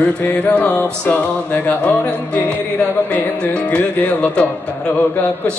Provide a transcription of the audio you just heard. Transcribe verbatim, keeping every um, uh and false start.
필요는 없어. 내가 옳은 길이라고 믿는 그 길로 똑바로 걷고.